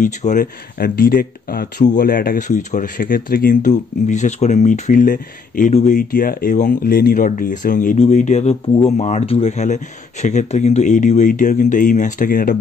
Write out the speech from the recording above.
Switch করে, direct through বলে অ্যাটাকে switch করে। সেক্ষেত্রে কিন্তু বিশেষ করে মিডফিল্ডে এডু বেইটিয়া এবং লেনি রড্রিগেস, এবং এডু বেইটিয়া তো পুরো মাঠ জুড়ে খেলে, সেক্ষেত্রে কিন্তু এডু বেইটিয়া কিন্তু এই ম্যাচটাকে একটা